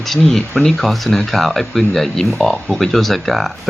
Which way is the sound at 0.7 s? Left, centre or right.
Centre.